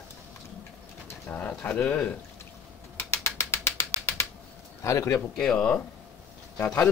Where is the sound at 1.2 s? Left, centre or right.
Left.